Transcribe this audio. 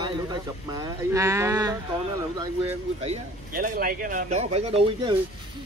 Lỗ tai sụp mà. À. Con nó là lỗ tai quê khỉ á. Vậy là cái lây cái là chó phải có đuôi chứ.